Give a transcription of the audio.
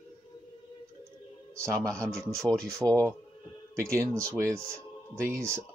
Psalm 144 begins with these